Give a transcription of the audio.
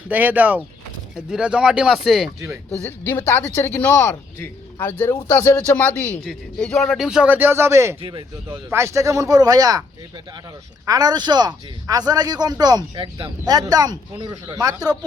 দেখে দাও, দুইটা জমা ডিম আছে। জি ভাই। তো যে ডিম তা দিচ্ছে কি নর? জি। আর যেটা উঠতে আছে হচ্ছে মাদি। জি। এই জোড়াটা ডিম সহকারে দেওয়া যাবে? জি ভাই, দেওয়া যাবে। প্রাইসটা কেমন পড়বে ভাইয়া? এই প্যাটটা 1800। 1800? জি। আছে নাকি কম টম? একদম। একদম। 1500 টাকা। মাত্র।